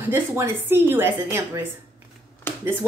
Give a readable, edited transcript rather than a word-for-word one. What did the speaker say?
This one to see you as an empress. This